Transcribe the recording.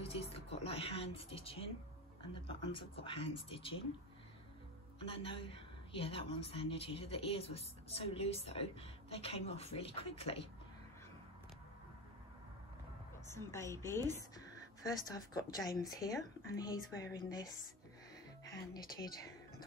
Roses have got like hand stitching, and the buttons have got hand stitching. And I know, yeah, that one's hand knitted. The ears were so loose though, they came off really quickly. Got some babies. First I've got James here, and he's wearing this hand knitted